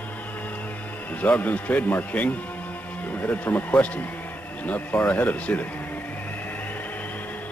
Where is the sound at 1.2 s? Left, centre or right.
Left.